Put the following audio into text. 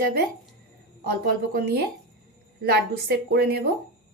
যাবে। অল্প অল্প করে নিয়ে লাড্ডু সেট করে নেব।